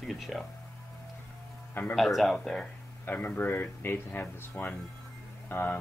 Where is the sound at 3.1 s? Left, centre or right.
Left.